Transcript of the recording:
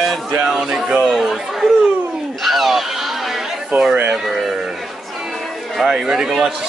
And down it goes. Woo! Off forever. All right, you ready to go watch the